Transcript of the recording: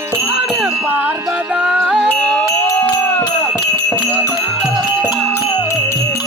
Parvatha.